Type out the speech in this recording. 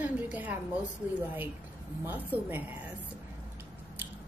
You can have mostly like muscle mass.